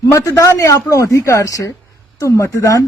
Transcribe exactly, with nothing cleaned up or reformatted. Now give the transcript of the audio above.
મતદાન એ આપણો અધિકાર છે, તો મતદાન.